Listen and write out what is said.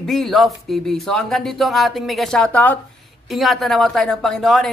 Loft TV. So hanggang dito ang ating mega shoutout. Ingatan naman tayo ng Panginoon.